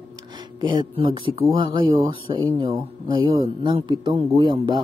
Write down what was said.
Kaya't magsikuha kayo sa inyo ngayon ng 7 guyang baka.